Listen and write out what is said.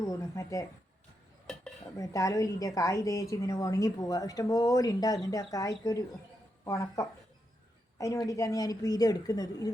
പോകുന്നു. മറ്റേ താലോലിന്റെ കായ് തേച്ച് ഇങ്ങനെ ഉണങ്ങിപ്പോവുക. ഇഷ്ടംപോലെ ഉണ്ടാകുന്നുണ്ട് ആ കായ്ക്കൊരു ഉണക്കം. അതിന് വേണ്ടിയിട്ടാണ് ഞാനിപ്പോൾ ഇത് എടുക്കുന്നത്. ഇത്.